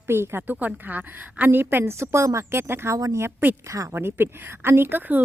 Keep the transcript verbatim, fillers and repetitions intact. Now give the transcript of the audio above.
ปีค่ะทุกคนค่ะ อันนี้เป็นซูเปอร์มาร์เก็ตนะคะ วันนี้ปิดค่ะ วันนี้ปิด อันนี้ก็คือ